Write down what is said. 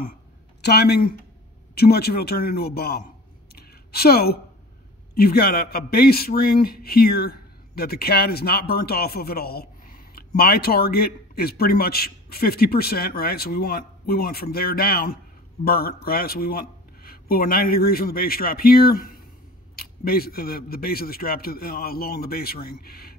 Timing, too much of it will turn into a bomb. So you've got a base ring here that the cat is not burnt off of at all. My target is pretty much 50%, right? So we want from there down burnt, right? So we want 90 degrees from the base strap here, the base of the strap to along the base ring.